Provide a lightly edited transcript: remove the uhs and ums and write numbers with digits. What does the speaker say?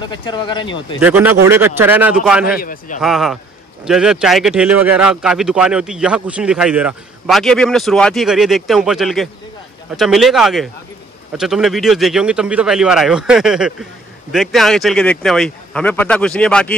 कच्चर वगैरह नहीं होते। देखो ना घोड़े खच्चर है ना दुकान है। हाँ हाँ, जैसे चाय के ठेले वगैरह काफ़ी दुकानें होती, यहाँ कुछ नहीं दिखाई दे रहा। बाकी अभी हमने शुरुआत ही करी है, देखते हैं ऊपर चल के। अच्छा मिलेगा आगे? अच्छा तुमने वीडियोस देखी होंगी, तुम भी तो पहली बार आए हो। देखते हैं आगे चल के, देखते हैं भाई, हमें पता कुछ नहीं है। बाकी।